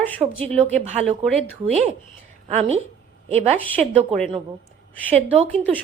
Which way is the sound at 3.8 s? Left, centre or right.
Centre.